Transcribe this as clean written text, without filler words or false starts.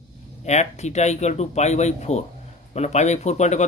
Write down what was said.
At theta equal to pi by 4, মানে pi by 4 পয়েন্টে কত?